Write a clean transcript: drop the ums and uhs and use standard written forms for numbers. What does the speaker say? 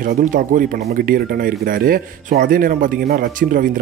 ஷர்துல் தாக்கூர் இப்போ நம்மகிட்டே return ஆயிருக்கிறாரு. So அதே நேரம் பார்த்தீங்கன்னா ரச்சின் ரவீந்திரா.